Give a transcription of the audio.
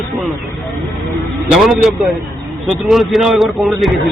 জামানত জব্দ হয়। শত্রুঘ্ন সিনহাও একবার কংগ্রেসে গেছিল।